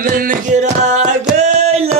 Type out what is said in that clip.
من قراق.